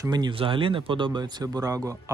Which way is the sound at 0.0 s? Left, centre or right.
Centre.